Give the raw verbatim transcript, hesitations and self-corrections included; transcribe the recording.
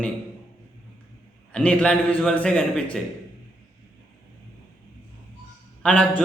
అన్నీ ఇట్లాంటి విజువల్సే కనిపించాయి. అండ్ ఆ.